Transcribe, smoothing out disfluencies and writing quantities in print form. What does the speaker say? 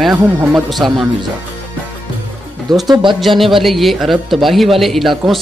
मैं हूं मोहम्मद उसामा मिर्ज़ा। दोस्तों, बच जाने वाले ये अरब तबाही वाले इलाकों।